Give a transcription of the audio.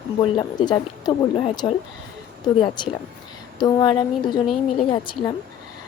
বললাম যে যাবি, তো বললো হ্যাঁ চল। তো যাচ্ছিলাম, তো আর আমি দুজনেই মিলে যাচ্ছিলাম।